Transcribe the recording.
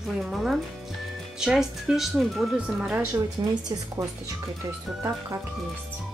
Вымыла. Часть вишни буду замораживать вместе с косточкой, то есть вот так, как есть.